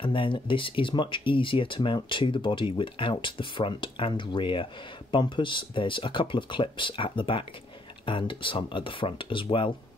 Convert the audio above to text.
And then this is much easier to mount to the body without the front and rear bumpers. There's a couple of clips at the back and some at the front as well.